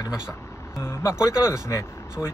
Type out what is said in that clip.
りました。まあ、これからですね、そういっ